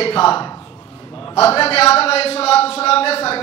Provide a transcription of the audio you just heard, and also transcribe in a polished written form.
देखा है। हजरत आदम अलैहिस्सलाम ने।